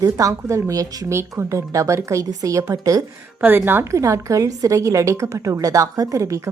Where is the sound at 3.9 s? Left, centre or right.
Right.